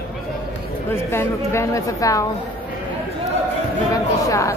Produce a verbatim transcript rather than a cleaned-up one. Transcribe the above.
Was Ben, Ben with a foul. Prevent the shot.